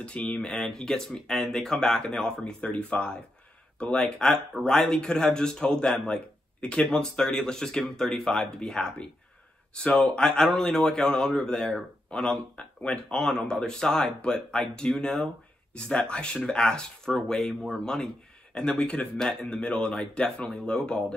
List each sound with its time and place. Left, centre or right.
0.4 s speech: centre
4.6 s speech: centre
12.1 s speech: left